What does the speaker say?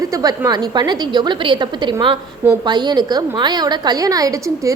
நிறுத்து பத்மா, நீ பண்ணது எவ்வளவு பெரிய தப்பு தெரியுமா? உன் பையனுக்கு மாயாவோட கல்யாணம் ஆயிடுச்சுன்னு.